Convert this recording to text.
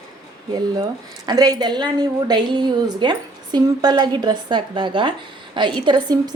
ಎಲ್ಲೋ ಅಂದರೆ ಇದೆಲ್ಲ ನೀವು ಡೈಲಿ ಯೂಸ್ಗೆ ಸಿಂಪಲ್ಲಾಗಿ ಡ್ರೆಸ್ ಹಾಕಿದಾಗ ಈ ಥರ.